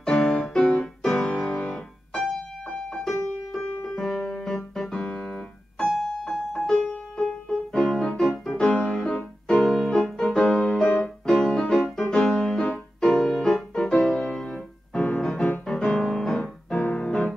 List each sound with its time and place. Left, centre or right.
0.0 s music: centre
1.3 s music: centre
3.5 s piano: centre
6.0 s music: centre
9.6 s music: centre